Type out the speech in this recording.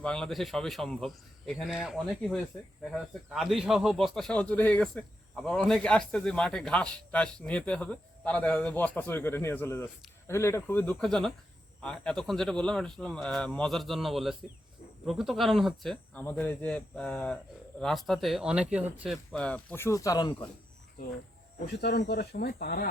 বাংলাদেশে সবই সম্ভব। এখানে অনেকই হয়েছে, দেখা যাচ্ছে কাঁদি সহ বস্তা সহ চুরি হয়ে গেছে। আবার অনেকে আসছে যে মাঠে ঘাস টাস নিতে হবে, তারা দেখা যাচ্ছে বস্তা চুরি করে নিয়ে চলে যাচ্ছে। আসলে এটা খুবই দুঃখজনক। আর এতক্ষণ যেটা বললাম এটা আসলে মজার জন্য বলেছি। প্রকৃত কারণ হচ্ছে আমাদের এই যে রাস্তাতে অনেকে হচ্ছে পশুচারণ করে। তো পশুচারণ করার সময় তারা